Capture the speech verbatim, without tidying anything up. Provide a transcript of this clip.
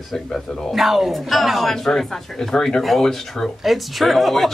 Sing, Beth, at all. No, no. It's very, That's not true. It's very, ner- oh, it's true. It's true. Oh, it's